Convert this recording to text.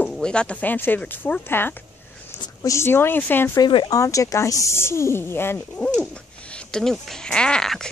We got the fan favorites 4-pack, which is the only fan favorite object I see. And ooh, the new pack.